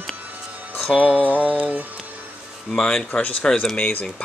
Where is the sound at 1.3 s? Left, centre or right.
Right.